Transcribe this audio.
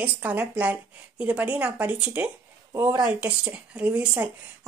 டேஸ்க்கான plan. இதுபடி நான் படிச்சுட்டு overall test revision.